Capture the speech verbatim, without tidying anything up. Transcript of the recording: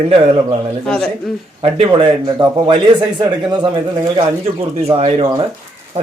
Available ആണ് അല്ലേ ചേച്ചി? അടിപൊളിയായിട്ടുണ്ട് കേട്ടോ. അപ്പൊ വലിയ സൈസ് എടുക്കുന്ന സമയത്ത് നിങ്ങൾക്ക് അഞ്ച് കുർത്തീസ് ആയിരമാണ്.